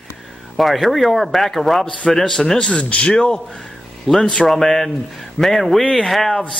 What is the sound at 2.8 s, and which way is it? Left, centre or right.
Speech, left.